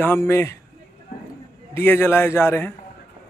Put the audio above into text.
धाम में दिए जलाए जा रहे हैं।